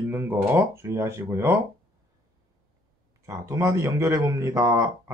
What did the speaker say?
있는 거 주의하시고요. 자, 두 마디 연결해 봅니다.